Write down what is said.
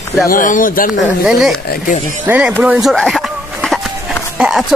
Pura, pura. Mo jan. Nai, nai. Nai, nai, pulo insur.